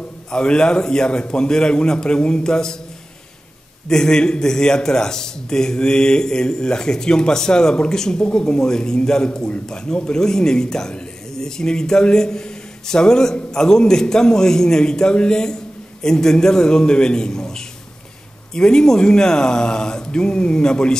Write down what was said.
Hablar y a responder algunas preguntas desde atrás, desde la gestión pasada, porque es un poco como deslindar culpas, ¿no? Pero es inevitable saber a dónde estamos, es inevitable entender de dónde venimos. Y venimos de una policía.